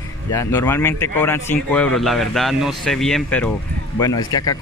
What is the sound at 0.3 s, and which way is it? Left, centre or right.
Speech, centre.